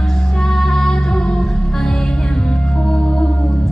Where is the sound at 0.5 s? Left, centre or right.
Centre.